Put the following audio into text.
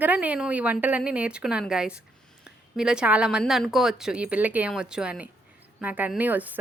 నేను ఈ వంటలన్నీ నేర్చుకున్నాను గాయ్స్. మీలో చాలామంది అనుకోవచ్చు ఈ పిల్లకి ఏం వచ్చు అని. నాకు అన్నీ వస్తాయి.